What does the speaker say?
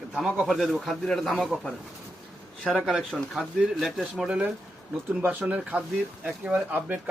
ধামাক offer দিয়ে দেবো, খাদ্যের একটা ধামাক অফার, সেরা কালেকশন, খাদ্যের লেটেস্ট মডেলের নতুন ভার্সনের খাদ্যের একেবারে আপডেট।